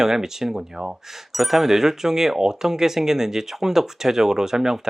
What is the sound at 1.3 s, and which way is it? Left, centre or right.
Speech, centre.